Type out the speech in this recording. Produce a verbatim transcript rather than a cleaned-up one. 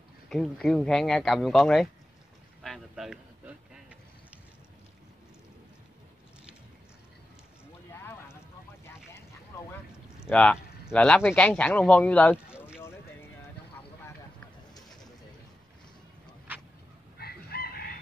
Kêu kêu Khang ra cầm giùm con đi. Khoan từ từ từ. Dạ, là lắp cái cán sẵn luôn phong chú Tư.